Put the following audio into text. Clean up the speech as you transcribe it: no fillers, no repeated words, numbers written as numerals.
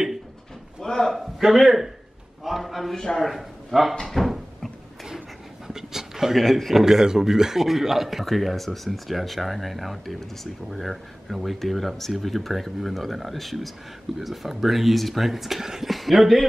What up? Come here. I'm just showering. Oh. Okay. Well, guys, we'll be back. We'll be back. Okay, guys, so since Jad's showering right now, David's asleep over there. I'm gonna wake David up and see if we can prank him, even though they're not his shoes. Who gives a fuck? Burning Yeezys prank. Let's get it. Yo, David.